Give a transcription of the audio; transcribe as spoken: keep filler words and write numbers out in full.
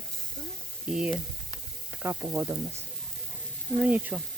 І така погода в нас. Ну нічого.